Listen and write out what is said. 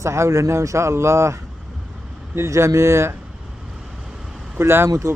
الصحة والهنا إن شاء الله للجميع، كل عام وأنتم.